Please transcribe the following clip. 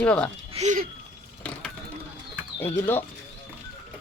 বাবা, এগুলো।